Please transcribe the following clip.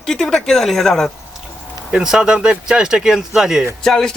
किती टक्के झाले ह्या झाडात? यांचं साधारणतः एक 40% यांचं झाली आहे. 40.